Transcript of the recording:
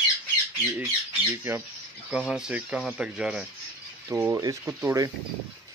ये एक देखिए आप कहाँ से कहाँ तक जा रहा है। तो इसको थोड़े।